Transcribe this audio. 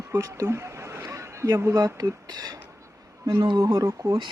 Порту. Я була тут минулого року.